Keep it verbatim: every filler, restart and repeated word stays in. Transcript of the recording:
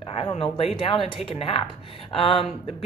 I don't know, lay down and take a nap. Um,